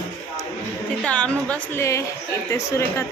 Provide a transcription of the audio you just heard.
तिथं आणू बसले, इथे सुरेखा.